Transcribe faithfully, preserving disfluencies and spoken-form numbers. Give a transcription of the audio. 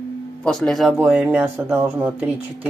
После забоя мясо должно три-четыре.